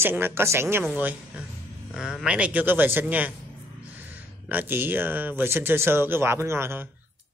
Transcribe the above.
Xăng nó có sẵn nha mọi người. Máy này chưa có vệ sinh nha, nó chỉ vệ sinh sơ sơ cái vỏ bên ngoài thôi.